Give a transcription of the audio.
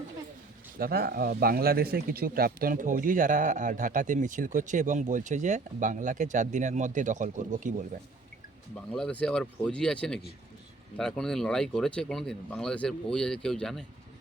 দাদা, বাংলাদেশে কিছু প্রাক্তন ফৌজি যারা ঢাকাতে মিছিল করছে এবং বলছে যে বাংলাকে 4 দিনের মধ্যে দখল করব, কি বলবেন? বাংলাদেশে আবার ফৌজি আছে নাকি? তারা কোনোদিন লড়াই করেছে? কোনোদিন বাংলাদেশের ফৌজ আছে কেউ জানে?